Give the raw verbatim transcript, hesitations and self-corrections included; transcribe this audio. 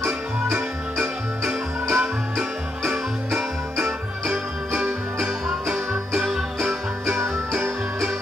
(no speech)